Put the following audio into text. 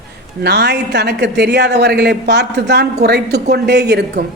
நாய் தனக்கு தெரியாதவர்களை பார்த்து தான் குரைத்து கொண்டே இருக்கும்.